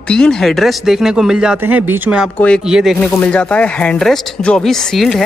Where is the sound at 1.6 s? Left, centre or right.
Right.